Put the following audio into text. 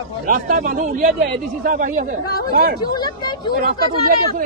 ৰাস্তাৰ মানুহ উলিয়াই দিয়ে। ADC চাহাব আহি আছে। ছাৰ, क्यों लगता है, क्यों ৰাস্তাটো উলিয়াই দিয়কচোন।